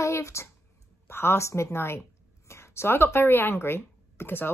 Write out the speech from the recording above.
Arrived past midnight. So I got very angry because I